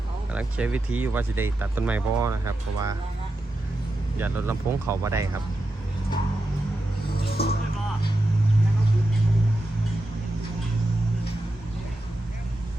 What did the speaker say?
กำลังเคลียร์วิธีอยู่ว่าสิได้ตัดต้นไม้บ่นะครับ เพราะว่า อย่ารถลำโพงเขาบ่ได้ครับ